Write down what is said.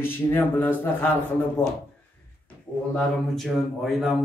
Ishini ham bilasizlar, har xili bor. O'g'illarim uchun, oilam.